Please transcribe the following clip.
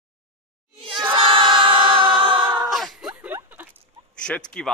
Všetky.